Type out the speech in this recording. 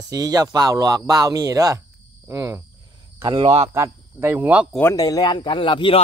สีอย่าฟ้าวหลอกบ่าวมีเด้อ คันหลอกก็ได้หัวโกนได้แล่นกันล่ะพี่น้อง